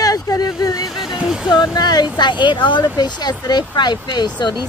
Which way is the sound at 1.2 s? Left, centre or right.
Centre.